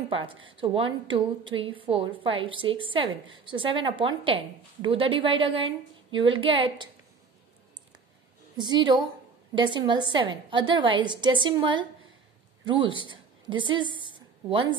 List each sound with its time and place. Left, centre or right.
0.1 s a woman's voice: right
8.5 s a woman's voice: centre
14.0 s a sound: right